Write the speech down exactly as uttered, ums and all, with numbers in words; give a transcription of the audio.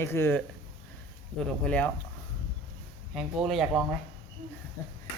นี่คือ หลุดออกไปแล้ว แข็งโป๊กเลยอยากลองไหม?